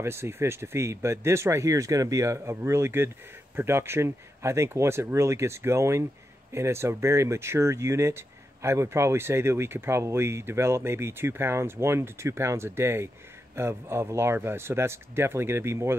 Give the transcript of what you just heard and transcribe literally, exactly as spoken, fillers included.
Obviously fish to feed, but this right here is gonna be a, a really good production. I think once it really gets going and it's a very mature unit, I would probably say that we could probably develop maybe two pounds, one to two pounds a day of, of larvae. So that's definitely gonna be more